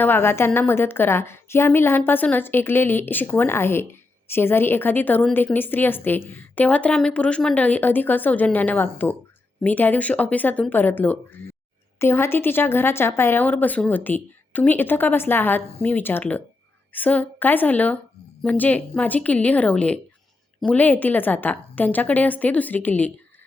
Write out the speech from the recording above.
वागा, त्यांना मदत करा, ही आम्ही लहानपणापासूनच ऐकलेली शिकवण आहे. शेजारी एखादी तरुण देखणी स्त्री असते तेव्हा तर आम्ही पुरुष मंडळी अधिकच सौजन्यानं वागतो. मी त्या दिवशी ऑफिसातून परतलो तेव्हा ती तिच्या घराच्या पायऱ्यांवर बसून होती. तुम्ही इथं का बसला आहात? मी विचारलं. सर, काय झालं? म्हणजे माझी किल्ली हरवलीय. मुलं येतीलच आता. त्यांच्याकडे असते दुसरी किल्ली.